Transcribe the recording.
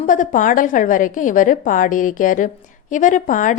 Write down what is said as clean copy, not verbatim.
50 பாடல்கள் வரைக்கும் இவர் பாடியிருக்காரு. இவர் பாடி.